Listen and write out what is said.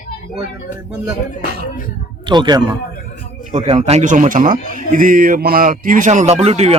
భోజనం కానీ ఇబ్బంది లేకుండా చూస్తాం. ఓకే అన్న, ఓకే అన్న, thank you so much అన్న. ఇది మన TV channel WTV.